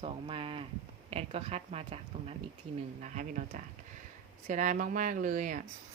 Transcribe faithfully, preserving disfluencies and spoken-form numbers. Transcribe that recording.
สองมาแอดก็คัดมาจากตรงนั้นอีกทีหนึ่งนะคะพี่น้องจ๋า เสียดายมากๆเลยอ่ะ